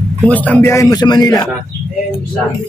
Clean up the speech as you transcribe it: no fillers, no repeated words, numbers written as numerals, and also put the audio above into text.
Kumusta ang biyahe mo sa Manila?